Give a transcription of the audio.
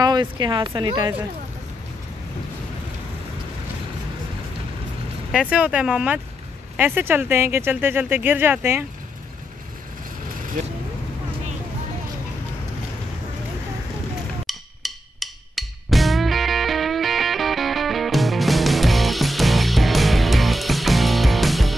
आओ इसके हाथ सैनिटाइज़र। ऐसे होता है मोहम्मद, ऐसे चलते हैं कि चलते चलते गिर जाते हैं।